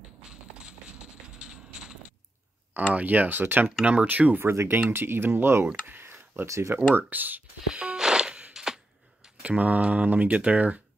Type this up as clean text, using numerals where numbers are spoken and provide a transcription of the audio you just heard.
Yes, attempt number 2 for the game to even load. Let's see if it works. Come on, let me get there.